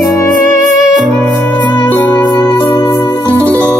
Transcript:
(no speech)